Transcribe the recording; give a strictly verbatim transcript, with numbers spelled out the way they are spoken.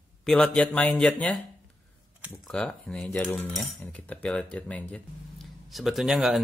Pilot jet main jetnya. Buka ini jarumnya. Ini kita pilot jet main jet. Sebetulnya nggak.